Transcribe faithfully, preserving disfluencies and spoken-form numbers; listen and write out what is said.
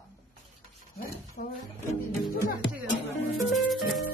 来，这个。